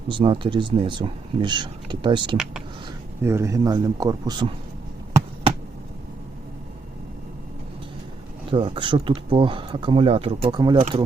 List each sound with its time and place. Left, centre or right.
0.1 s speech: right
8.4 s speech: right